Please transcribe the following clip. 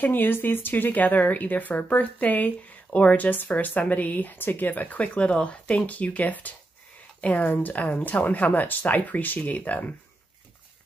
Can use these two together either for a birthday or just for somebody to give a quick little thank you gift and tell them how much I appreciate them.